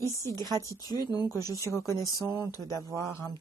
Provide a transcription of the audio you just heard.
Ici, gratitude, donc je suis reconnaissante d'avoir un